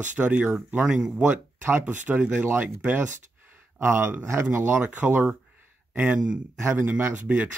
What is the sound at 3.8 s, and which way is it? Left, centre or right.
Speech, right.